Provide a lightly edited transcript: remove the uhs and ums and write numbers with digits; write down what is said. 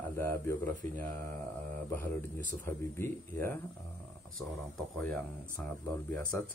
Ada biografinya Bacharuddin Jusuf Habibie ya, seorang tokoh yang sangat luar biasa.